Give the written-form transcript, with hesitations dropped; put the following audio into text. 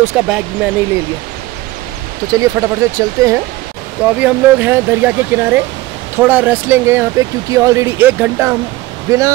उसका बैग भी मैंने ही ले लिया। तो चलिए फटाफट से चलते हैं। तो अभी हम लोग हैं दरिया के किनारे, थोड़ा रेस्ट लेंगे यहाँ पे, क्योंकि ऑलरेडी 1 घंटा हम बिना।